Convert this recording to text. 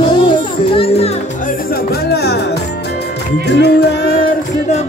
A ver esas balas. ¿En qué lugar se